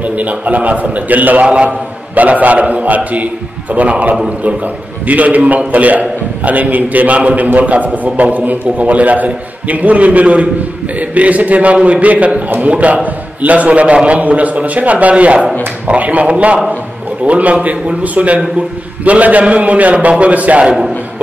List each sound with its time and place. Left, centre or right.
0.0 s a man's voice: right